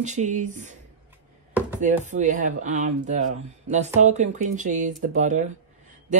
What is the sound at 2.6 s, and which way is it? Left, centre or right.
Speech, right.